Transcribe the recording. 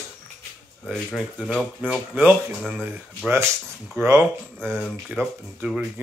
They drink the milk, milk, milk, and then they rest and grow and get up and do it again.